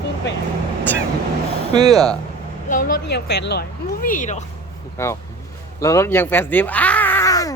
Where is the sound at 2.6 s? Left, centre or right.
Left.